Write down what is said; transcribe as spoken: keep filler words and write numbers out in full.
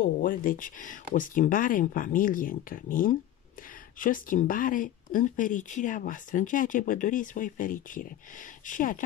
Ori, deci o schimbare în familie, în cămin și o schimbare în fericirea voastră, în ceea ce vă doriți voi fericire. Și aceasta.